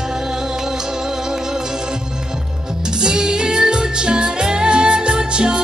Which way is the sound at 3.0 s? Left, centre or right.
Right.